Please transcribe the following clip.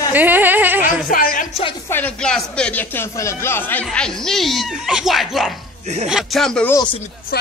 I'm trying to find a glass, baby. I can't find a glass. I need a white rum. Campbell roast in the